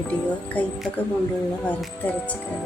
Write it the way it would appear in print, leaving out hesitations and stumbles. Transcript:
Video കയ്പ്പക്ക കൊണ്ടുള്ള വറുത്തരച്ച കറി.